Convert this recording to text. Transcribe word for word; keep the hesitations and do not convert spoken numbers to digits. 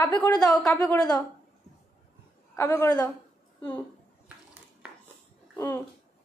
কাপে করে দাও, কাপে করে দাও, কাপে করে দাও। হুম হুম।